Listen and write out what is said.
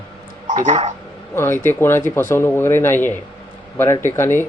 इथे कोणाची फसवणूक वगैरे नाही आहे. बऱ्याच ठिकाणी.